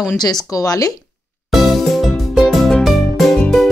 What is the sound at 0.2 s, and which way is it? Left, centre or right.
Speech, left.